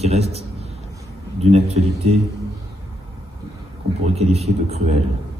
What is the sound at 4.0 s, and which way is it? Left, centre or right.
A man's voice, centre.